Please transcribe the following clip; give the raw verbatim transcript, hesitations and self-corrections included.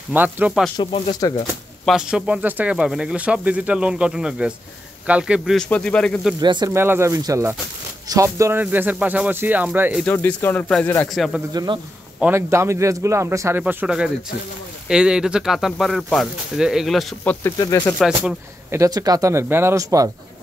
মাত্র পাঁচশো পঞ্চাশ টাকা, পাঁচশো পঞ্চাশ টাকায় পাবেন। এগুলো সব ডিজিটাল লোন কটনের ড্রেস। কালকে বৃহস্পতিবারে কিন্তু ড্রেসের মেলা যাবে ইনশাল্লাহ। সব ধরনের ড্রেসের পাশাপাশি আমরা এটাও ডিসকাউন্টের প্রাইসে রাখছি আপনাদের জন্য। অনেক দামি ড্রেসগুলো আমরা সাড়ে পাঁচশো টাকায় দিচ্ছি। এই যে এটা হচ্ছে কাতান পাড়ের পাড়, এই যে এগুলো প্রত্যেকটা ড্রেসের প্রাইস পড়বে। এটা হচ্ছে কাতানের বেনারস পাড়।